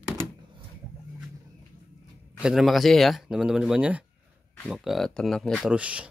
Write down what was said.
Oke, terima kasih ya teman-teman semuanya. Semoga ternaknya terus.